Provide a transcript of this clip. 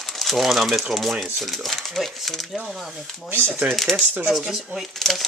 On en mettra moins, celui-là. Oui, celui-là, on va en mettre moins. Puis c'est un test aujourd'hui? Oui, parce